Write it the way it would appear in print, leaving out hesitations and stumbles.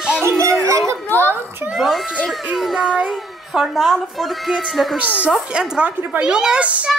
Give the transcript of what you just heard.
Ik heb lekker broodjes. Broodjes voor Eli. Garnalen voor de kids. Lekker sapje en drankje erbij. Jongens.